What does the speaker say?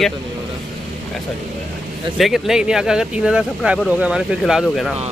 ऐसा नहीं हो रहा। लेकिन नहीं, अगर 3000 सब्सक्राइबर हो गए हमारे फिर खिला दोगे ना?